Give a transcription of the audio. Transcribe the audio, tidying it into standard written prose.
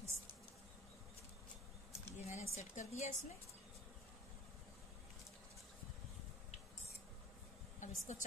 ये मैंने सेट कर दिया इसमें। अब इसको।